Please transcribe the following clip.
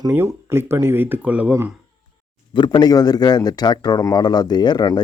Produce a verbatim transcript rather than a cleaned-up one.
Click பண்ணி வைத்துக் கொள்ளவும். விற்பனைக்கு வந்திருக்கிற இந்த டிராக்டரோட model of the year. ரெண்டாயிரத்தி.